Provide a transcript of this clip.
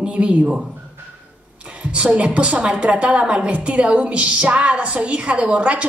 Ni vivo. Soy la esposa maltratada, mal vestida, humillada. Soy hija de borracho.